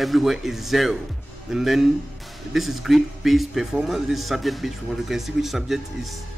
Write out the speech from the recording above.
Everywhere is 0. And then this is grade based performance, this is subject based performance. You can see which subject is.